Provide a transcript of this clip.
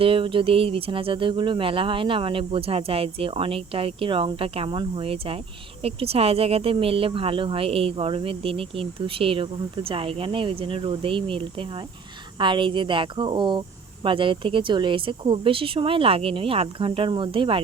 যদি এই বিছানা চাদরগুলো মেলা হয় না, মানে বোঝা যায় যে অনেকটা আর কি রঙটা কেমন হয়ে যায়। একটু ছায়া জায়গাতে মেললে ভালো হয় এই গরমের দিনে, কিন্তু সেই রকম তো জায়গা নেই, ওই জন্য রোদেই মেলতে হয়। আর এই যে দেখো ও বাজারের থেকে চলে এসে, খুব বেশি সময় লাগেনি, ওই আধ ঘন্টার মধ্যেই বাড়ি।